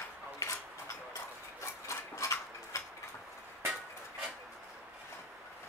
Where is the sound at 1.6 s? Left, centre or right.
Left.